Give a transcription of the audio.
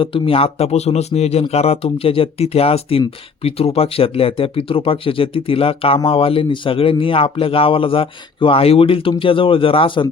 तुम्ही आत्तापासूनच नियोजन करा. तुमच्या ज्या तिथ्या असतील पितृपक्षातल्या, त्या पितृपक्षाच्या तिथीला कामावाल्यांनी सगळ्यांनी आपल्या गावाला जा किंवा आईवडील तुमच्याजवळ जर असन.